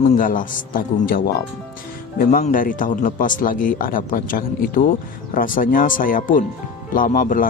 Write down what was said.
Menggalas tanggungjawab. Memang dari tahun lepas lagi ada perancangan itu, rasanya saya pun lama.